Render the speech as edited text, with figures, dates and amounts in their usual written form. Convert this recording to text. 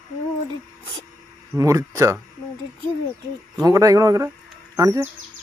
മുറിച്ചോ? നോക്കട്ടെ, ഇങ്ങോട്ട് നോക്കട്ടെ, കാണിച്ചേ.